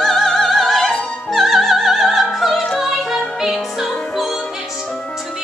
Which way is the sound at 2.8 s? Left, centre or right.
Centre.